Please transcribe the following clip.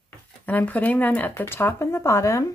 And I'm putting them at the top and the bottom.